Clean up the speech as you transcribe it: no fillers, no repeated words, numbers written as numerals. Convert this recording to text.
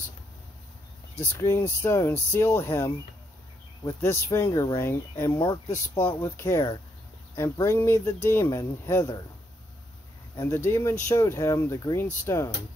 This green stone, seal him with this finger ring, and mark the spot with care, and bring me the demon hither. And the demon showed him the green stone.